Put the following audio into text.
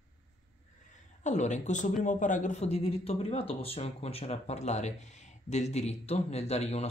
Allora, in questo primo paragrafo di diritto privato possiamo cominciare a parlare del diritto nel dargli una